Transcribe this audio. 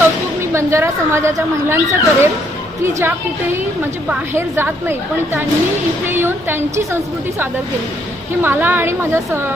कौतुक मी बंजारा समाजाच्या महिलांचं करेल की ज्या कुठेही म्हणजे बाहेर जात नाही, पण त्यांनी इथे येऊन त्यांची संस्कृती सादर केली. हे मला आणि माझ्या.